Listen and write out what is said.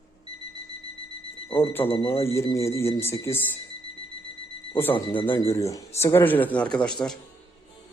Ortalama 27-28 o santimlerden görüyor. Sigara jelatini arkadaşlar.